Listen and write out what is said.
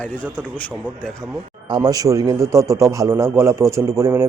বাইরে যতটুকু সম্ভব দেখামো। আমার শরীর কিন্তু ততটা ভালো না, গলা প্রচণ্ড পরিমাণে।